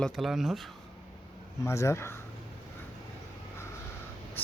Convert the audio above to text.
তাআলার মাজার।